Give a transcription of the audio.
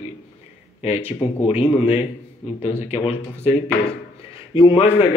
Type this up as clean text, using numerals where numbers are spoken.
É tipo um corino, né? Então isso aqui é ótimo para fazer limpeza. E o mais legal